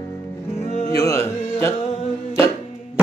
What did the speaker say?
Ví dụ là chết chết.